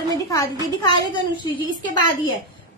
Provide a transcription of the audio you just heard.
में दिखा दीजिए, दिखा रहे तनुश्री जी। इसके बाद ही है।